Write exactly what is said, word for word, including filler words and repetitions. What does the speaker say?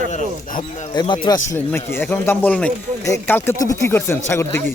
এইমাত্র আসলেন নাকি? এখন দাম বলে নাই। কালকে তো বিক্রি করছেন সাগর দিঘি।